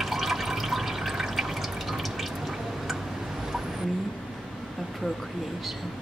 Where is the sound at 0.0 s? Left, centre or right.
Centre.